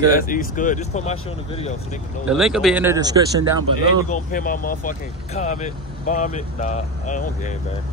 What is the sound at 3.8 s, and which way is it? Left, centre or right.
Speech, left.